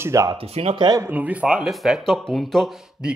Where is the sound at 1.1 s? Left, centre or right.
Right.